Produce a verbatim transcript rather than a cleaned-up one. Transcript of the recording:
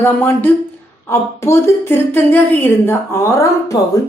ஆண்டு அப்போது திருத்தந்தையாக இருந்த ஆறாம் பவுல்.